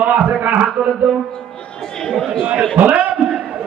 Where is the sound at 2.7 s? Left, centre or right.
Right.